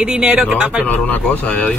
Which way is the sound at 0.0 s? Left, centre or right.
Centre.